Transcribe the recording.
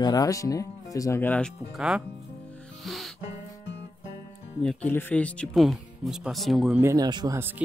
Garagem, né? Fez uma garagem pro carro. E aqui ele fez tipo um espacinho gourmet, né? A churrasqueira.